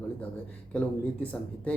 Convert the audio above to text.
ಗಳಿದ್ದಾವೆ. ಕೆಲವೊಂದು ನೀತಿ ಸಂಹಿತೆ.